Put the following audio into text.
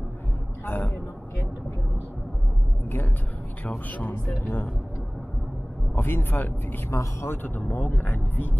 Haben wir noch Geld oder nicht? Geld? Ich glaube schon, ja. Auf jeden Fall, ich mache heute oder morgen ein Video.